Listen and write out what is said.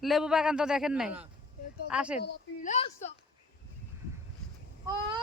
লেবু বাগান তো দেখেন নাই, আসেন।